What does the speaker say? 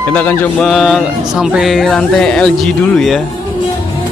Kita akan coba sampai lantai LG dulu ya.